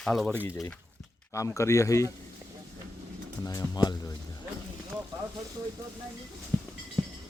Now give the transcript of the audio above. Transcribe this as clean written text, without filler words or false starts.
હાલો, વળગી જઈએ. કામ કરીએ હી અને અહીંયા માલ જોઈ.